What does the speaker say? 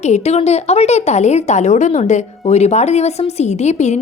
കേട്ടുകൊണ്ട് അവളുടെ തലയിൽ തലോടുന്നുണ്ട്. ഒരുപാട് ദിവസം സീതയെ പിരിഞ്ഞു.